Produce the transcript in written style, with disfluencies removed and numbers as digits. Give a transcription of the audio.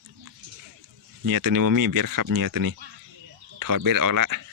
เหยื่อตัวนี้บ่มีเบ็ดครับเหยื่อตัวนี้ ถอดเบ็ดออกละ